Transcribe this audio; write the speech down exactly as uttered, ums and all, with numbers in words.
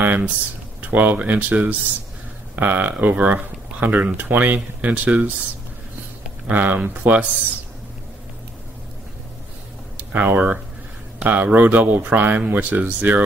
Times twelve inches uh, over one hundred twenty inches, um, plus our uh, rho double prime, which is zero.